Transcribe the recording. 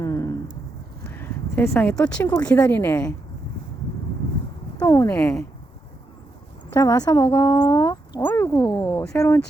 세상에 또 친구가 기다리네. 또 오네. 자, 와서 먹어. 어이구, 새로운.